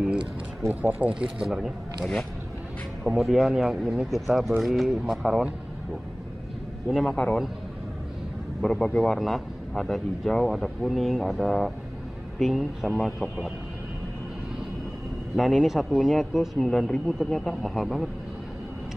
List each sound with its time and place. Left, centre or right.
0.7 s speech: right
1.4 s speech: centre
3.0 s speech: centre
6.9 s speech: centre
8.6 s speech: centre
15.3 s speech: centre